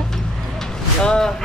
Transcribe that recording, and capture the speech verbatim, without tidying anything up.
Uh,